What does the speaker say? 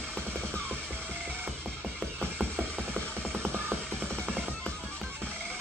(no speech)